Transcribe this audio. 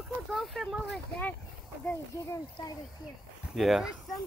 Could go from over there and then get inside of here. Yeah.